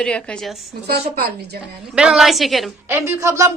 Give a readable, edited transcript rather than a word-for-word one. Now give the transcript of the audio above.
Yakacağız. Mutfağı toparlayacağım yani. Ben alay çekerim. En büyük ablam.